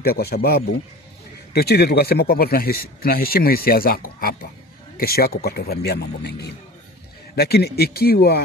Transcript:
Kwa sababu tusije tukasema kwamba tunaheshimu hisia zako hapa, kesho yako ukatuambia mambo mengine. Lakini ikiwa.